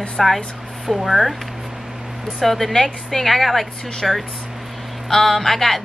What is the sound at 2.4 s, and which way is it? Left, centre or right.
Speech, centre.